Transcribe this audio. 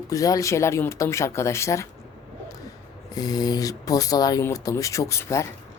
Güzel şeyler yumurtlamış arkadaşlar. Postalar yumurtlamış. Çok süper.